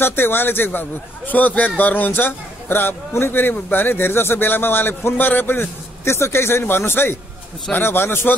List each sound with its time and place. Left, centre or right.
0.0 s a man's voice: left